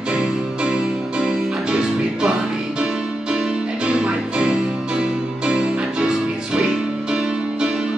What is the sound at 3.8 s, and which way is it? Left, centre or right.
Music, right.